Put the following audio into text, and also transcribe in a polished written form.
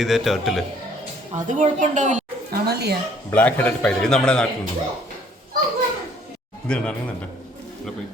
ഇത് ടർട്ടില്. അത് കുഴപ്പമുണ്ടാവില്ല, ആണല്ലേ? ബ്ലാക്ക് ഹെഡഡ് പൈതൽ. ഇത് നമ്മുടെ നാട്ടിലുണ്ടല്ലോ. ഇത് ഇറങ്ങുന്നുണ്ട്. ഇവിടെ പോയി.